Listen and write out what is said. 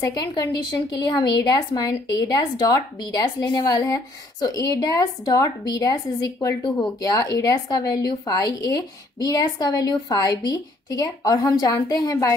Second condition के लिए हम A dash dot B dash लेने वाले हैं। So A dash dot B dash is equal to हो गया ए डैश का value 5a, B dash का वैल्यू 5b, ठीक है। और हम जानते हैं बाय